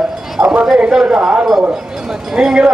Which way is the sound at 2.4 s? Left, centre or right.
Centre.